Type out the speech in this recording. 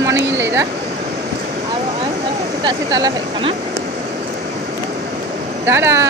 ᱢᱚᱨᱱᱤᱝ ᱤᱧ ᱞᱟᱹᱭᱫᱟ᱾ ᱟᱨ ᱱᱚᱜᱼᱚᱭ ᱥᱮᱛᱟᱜ ᱥᱮᱛᱟᱜ ᱞᱮ ᱦᱮᱡ ᱠᱟᱱᱟ ᱫᱟᱬᱟᱱ᱾